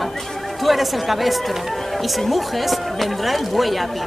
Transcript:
Tú eres el cabestro, y si muges, vendrá el buey Apis.